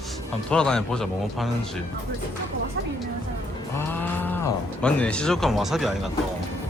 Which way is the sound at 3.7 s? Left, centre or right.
Centre.